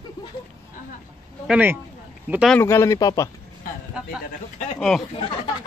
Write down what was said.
Kani, butangan og ngalan ni Papa. Oh.